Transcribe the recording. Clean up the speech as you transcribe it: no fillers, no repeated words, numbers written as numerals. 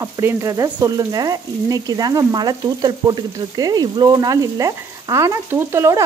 அப்படின்றத சொல்லுங்கள். இன்றைக்கி தாங்க மழை தூத்தல் போட்டுக்கிட்டு இருக்கு. இவ்வளோ நாள் இல்லை, ஆனால் தூத்தலோடு.